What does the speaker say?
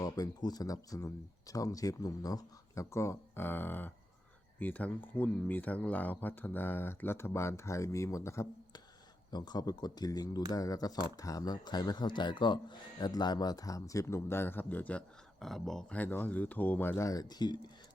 เป็นผู้สนับสนุนช่องเชฟหนุ่มเนาะแล้วก็ มีทั้งหุ้นมีทั้งลาวพัฒนารัฐบาลไทยมีหมดนะครับ ลองเข้าไปกดที่ลิงก์ดูได้แล้วก็สอบถามนะใครไม่เข้าใจก็ add ไลน์มาถามเชฟหนุ่มได้นะครับ เดี๋ยวจะ บอกให้เนาะหรือโทรมาได้ที่